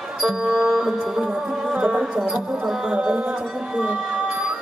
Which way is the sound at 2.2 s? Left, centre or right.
Centre.